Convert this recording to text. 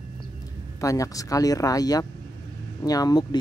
Banyak sekali rayap, nyamuk di